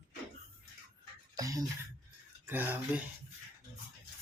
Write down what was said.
Ayun. Grabe.